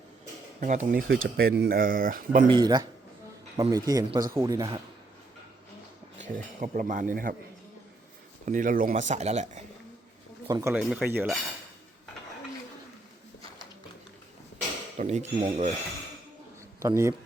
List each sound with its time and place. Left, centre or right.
0.6 s speech: right
2.5 s speech: centre
6.1 s speech: right
8.4 s speech: right
10.4 s speech: centre
14.9 s speech: right
16.8 s speech: centre